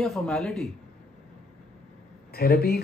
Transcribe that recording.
Formality. Therapy.